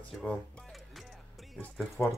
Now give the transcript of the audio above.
Este foarte